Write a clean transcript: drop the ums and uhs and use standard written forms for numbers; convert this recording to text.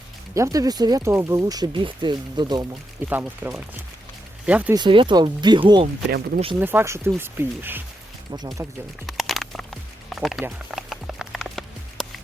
Я б тобі советував би лучше бігти додому і там відкривати. Я б тобі советував бігом прям, тому що не факт, що ти успієш. Можна отак зробити. Опля.